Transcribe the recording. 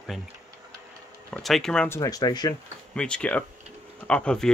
Right, take him round to the next station. Let me just get a upper view.